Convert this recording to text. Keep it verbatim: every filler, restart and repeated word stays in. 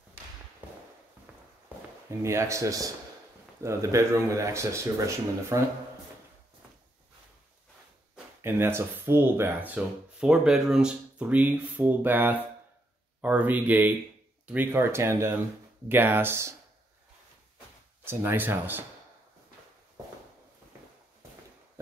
And the access, uh, the bedroom with access to a restroom in the front. And that's a full bath. So four bedrooms, three full bath, R V gate, three car tandem, gas. It's a nice house.